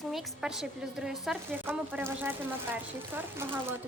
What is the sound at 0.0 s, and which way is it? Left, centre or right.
A woman's voice, centre.